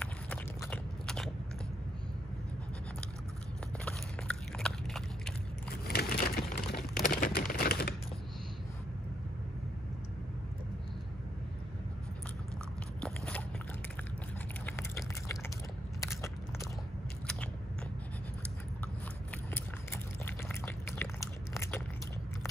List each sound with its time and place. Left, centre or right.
0.0 s biting: centre
3.8 s biting: centre
5.9 s a sound: left
13.0 s biting: centre
14.7 s a sound: centre
16.0 s biting: centre
19.5 s pour: centre